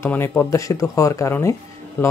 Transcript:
বর্তমানে পদ্মা সেতু হওয়ার কারণে।